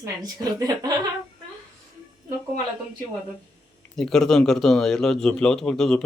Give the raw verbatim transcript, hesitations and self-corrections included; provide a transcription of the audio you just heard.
Manage करते आता, नको मला तुमची मदत. हे करतो ना, करतो ना. याला झोप लावतो फक्त, झोप.